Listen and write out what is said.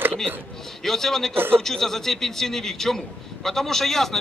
Розумієте? І оце вони товчуться за цей пенсійний вік. Чому? Тому що ясно.